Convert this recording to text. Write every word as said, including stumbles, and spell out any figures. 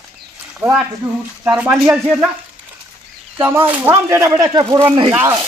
હવે આ બધું તારો બાલિયાલ છે એટલે તમારું. આમ ડેટા બેટા ચોય ફોડવાનું નહીં. લાવ.